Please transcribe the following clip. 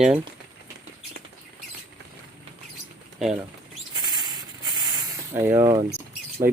Yan. Ayan o. Ayun. May